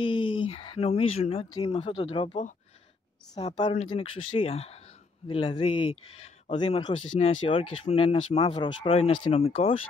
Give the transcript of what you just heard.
Νομίζουν ότι με αυτόν τον τρόπο θα πάρουν την εξουσία. Δηλαδή, ο δήμαρχος της Νέας Υόρκης, που είναι ένας μαύρος πρώην αστυνομικός,